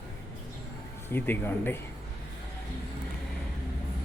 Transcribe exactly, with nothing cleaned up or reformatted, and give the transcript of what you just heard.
ఇదిగోండి.